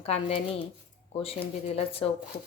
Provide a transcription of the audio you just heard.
कांद्याने कोशिंबिरीला चव खूप.